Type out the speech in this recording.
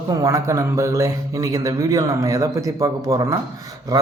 வணக்கம் நண்பர்களே. இன்றைக்கி இந்த வீடியோவில் நம்ம எதை பற்றி பார்க்க போகிறோன்னா,